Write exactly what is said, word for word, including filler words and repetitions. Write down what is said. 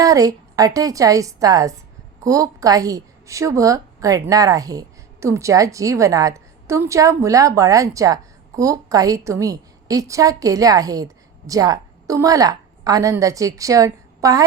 येणारे अठ्ठेचाळीस तास खूप काही शुभ घडणार आहे तुमच्या जीवनात. तुमच्या मुलाबाळांच्या खूप काही तुम्ही इच्छा केल्या आहेत, ज्या तुम्हाला आनंदाचे क्षण पाहायला.